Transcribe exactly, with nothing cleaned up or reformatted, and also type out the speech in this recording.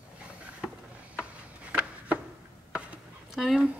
Sabe un